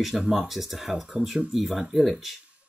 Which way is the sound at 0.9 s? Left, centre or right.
Right.